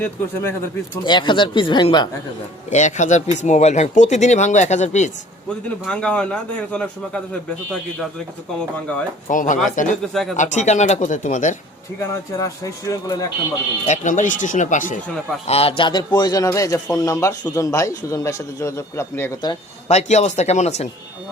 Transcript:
নিয়ত করছি আমি 1000 piece phone. 1000 piece ভাঙবা? 1000। 1000 piece mobile ভাঙ, প্রতিদিনই ভাঙবো 1000 পিস? প্রতিদিন ভাঙ্গা হয় না, দেখা গেছে অনেক সময় কাজের সময় ব্যস্ত থাকি, যার জন্য কিছু কম ভাঙ্গা হয়। কম ভাঙা হয়, তাই না? আজকে নিয়ত করছি 1000। আর ঠিকানাটা কোথায় তোমাদের? ঠিকানা হচ্ছে রাজশাহী শ্রীরঙ্গলের 1 নম্বর গলি। 1 নম্বর স্টেশনের পাশে। স্টেশনের পাশে। আর যাদের প্রয়োজন হবে, এই যে ফোন নাম্বার, সুজন ভাই, সুজন ভাইয়ের সাথে যোগাযোগ করে আপনি ইয়ে করতে পারেন। ভাই, কি অবস্থা, কেমন আছেন?